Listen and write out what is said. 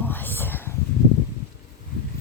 Ось.